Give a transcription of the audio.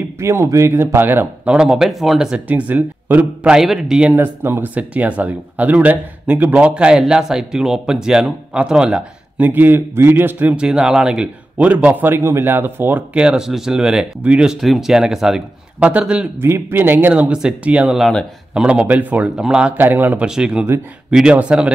VPN ഉപയോഗിക്കുന്നതിന് പകരം നമ്മുടെ മൊബൈൽ ഫോണിന്റെ സെറ്റിങ്സിൽ ഒരു പ്രൈവറ്റ് DNS നമുക്ക് സെറ്റ് ചെയ്യാൻ സാധിക്കും. അതിലൂടെ നിങ്ങൾക്ക് ബ്ലോക്കായ എല്ലാ സൈറ്റുകളും ഓപ്പൺ ചെയ്യാനും മാത്രമല്ല നിങ്ങൾക്ക് വീഡിയോ സ്ട്രീം ചെയ്യുന്ന ആളാണെങ്കിൽ ഒരു ബഫറിങ്ങും ഇല്ലാതെ 4K റെസൊല്യൂഷനിൽ വരെ വീഡിയോ സ്ട്രീം ചെയ്യാനൊക്കെ സാധിക്കും. അപ്പോൾ അത്തരത്തിൽ VPN എങ്ങനെ നമുക്ക് സെറ്റ് ചെയ്യാന്നുള്ളതാണ് നമ്മുടെ മൊബൈൽ ഫോണിൽ നമ്മൾ ആ കാര്യങ്ങളാണ് പരിശോധിക്കുന്നത്. വീഡിയോ അവസാനം വരെ.